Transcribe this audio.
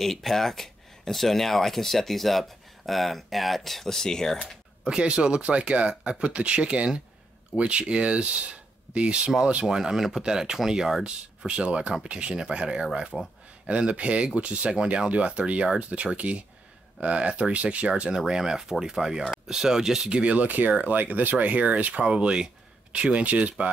8-pack. And so now I can set these up at, let's see here. Okay, so it looks like I put the chicken, which is the smallest one. I'm going to put that at 20 yards for silhouette competition if I had an air rifle. And then the pig, which is the second one down, I'll do at 30 yards. The turkey at 36 yards, and the ram at 45 yards. So just to give you a look here, like this right here is probably 2 inches by